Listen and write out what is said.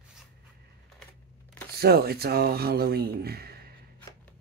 So it's all Halloween.